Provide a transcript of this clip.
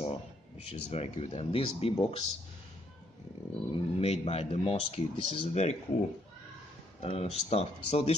Which is very good. And this B-box made by the Mosky, this is very cool stuff. So this